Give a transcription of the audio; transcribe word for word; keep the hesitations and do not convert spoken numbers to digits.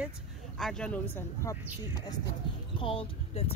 Adrian Homes and Property Estate called the.